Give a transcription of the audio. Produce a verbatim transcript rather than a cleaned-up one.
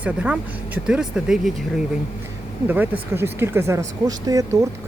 Грам чотириста дев'ять гривень. Ну, давайте скажу, скільки зараз коштує торт.